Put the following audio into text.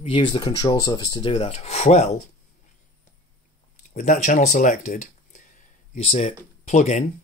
use the control surface to do that? Well, with that channel selected, you say plug in.